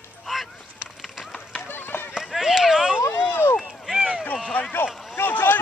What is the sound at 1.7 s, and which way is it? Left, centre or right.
Run, left.